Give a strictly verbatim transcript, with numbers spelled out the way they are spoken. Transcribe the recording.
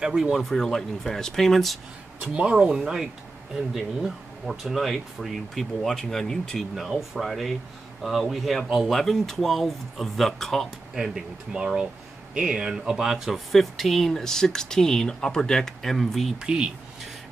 Everyone for your lightning fast payments. Tomorrow night ending, or tonight for you people watching on YouTube now, Friday, uh, we have eleven twelve The Cup ending tomorrow, and a box of fifteen sixteen Upper Deck M V P.